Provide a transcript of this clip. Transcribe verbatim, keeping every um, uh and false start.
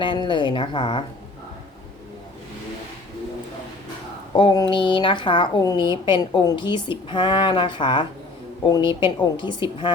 ๆเลยนะคะ องค์นี้นะคะ องค์นี้เป็นองค์ที่สิบห้านะคะ องค์นี้เป็นองค์ที่สิบห้า